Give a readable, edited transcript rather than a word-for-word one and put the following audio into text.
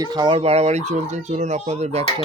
খাবার বাড়াবাড়ি চলছে, চলুন আপনাদের ব্যাক।